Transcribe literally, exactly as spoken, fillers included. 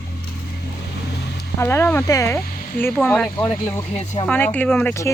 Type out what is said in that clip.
আল্লাহর রহমতে লেবু আমরা অনেক অনেক লেবু খেয়েছি আমরা। অনেক লেবু আমরা খেয়ে।